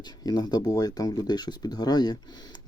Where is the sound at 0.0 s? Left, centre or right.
Left.